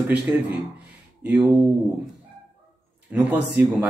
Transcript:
Que eu escrevi. Eu não consigo mais.